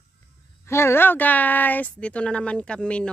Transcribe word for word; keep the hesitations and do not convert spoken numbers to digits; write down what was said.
Hello guys! Dito na naman kami, no.